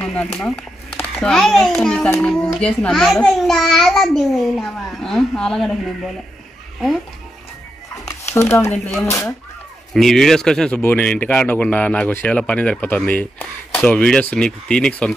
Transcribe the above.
అంటున్నావు. సో అందుకోసం నీకు అది నేను బుక్ చేసిన అన్నాడు. ఆలగడ్డకు నేను పోలే. చూద్దాం దీంట్లో ఏముందో. నీ వీడియోస్ కోసం సుబ్బు, నేను ఇంటికాడ ఉండకుండా నాకు చేలో పని సరిపోతుంది. సో వీడియోస్ నీకు తీనికి సొంత.